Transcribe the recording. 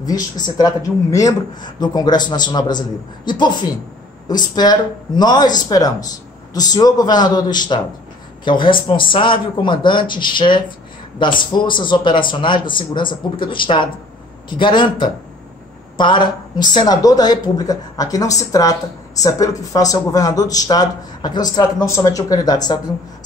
Visto que se trata de um membro do Congresso Nacional Brasileiro. E, por fim, nós esperamos, do senhor governador do Estado, que é o responsável comandante em chefe das Forças Operacionais da Segurança Pública do Estado, que garanta para um senador da República, aqui não se trata, esse apelo que faço ao governador do Estado, aqui não se trata não somente de um candidato, se trata de um